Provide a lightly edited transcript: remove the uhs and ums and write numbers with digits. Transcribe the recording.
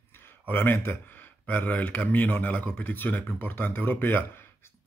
Ovviamente per il cammino nella competizione più importante europea.